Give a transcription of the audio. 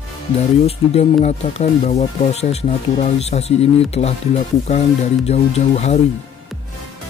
Darius juga mengatakan bahwa proses naturalisasi ini telah dilakukan dari jauh-jauh hari.